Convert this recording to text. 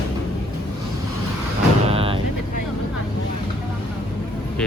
ไป